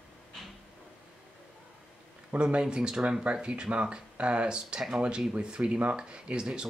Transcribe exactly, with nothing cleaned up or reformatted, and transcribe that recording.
One of the main things to remember about FutureMark uh, technology with three D Mark is that it's